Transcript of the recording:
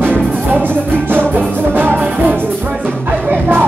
Go to the future, go to the past, go to the present. I can't.